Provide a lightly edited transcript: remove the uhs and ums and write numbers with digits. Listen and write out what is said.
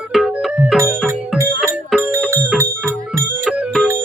(no speech)